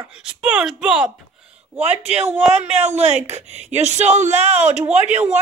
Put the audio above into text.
SpongeBob! What do you want, Malik? You're so loud. What do you want?